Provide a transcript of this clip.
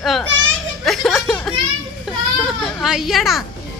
അയ്യടാ.